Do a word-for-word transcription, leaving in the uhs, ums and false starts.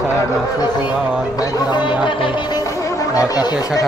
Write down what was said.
महसूस होगा। और बैकग्राउंड यहाँ पे काफ़ी अच्छा।